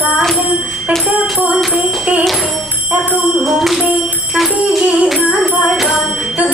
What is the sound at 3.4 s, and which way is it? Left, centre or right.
Music, centre.